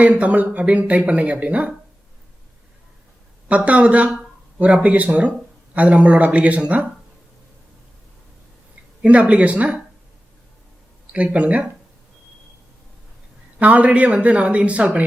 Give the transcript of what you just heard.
தமிழ் அப்படின்னு டைப் பண்ணீங்க அப்படின்னா 10வதா ஒரு அப்ளிகேஷன் வரும். அது நம்மளோட அப்ளிகேஷன் தான். இந்த அப்ளிகேஷனை கிளிக் பண்ணுங்கள். நான் ஆல்ரெடியே வந்து இன்ஸ்டால் பண்ணி.